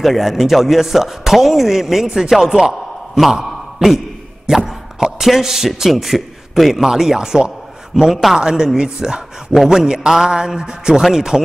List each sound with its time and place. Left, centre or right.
0.0 s a man's voice: centre
8.4 s speech: centre